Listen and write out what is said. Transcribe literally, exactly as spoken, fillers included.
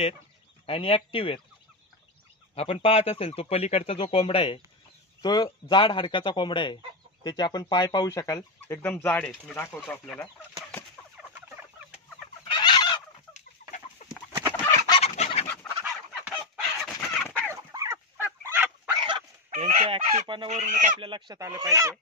आणि ॲक्टिव्ह आहेत. आपण पाहत असेल तो पलीकडचा जो कोंबडा आहे तो जाड हाडकाचा कोंबडा आहे, त्याचे आपण पाय पाहू शकाल, एकदम जाड आहे. मी दाखवतो आपल्याला. यांच्या ॲक्टिव्हपणावरूनच आपल्या लक्षात आलं पाहिजे.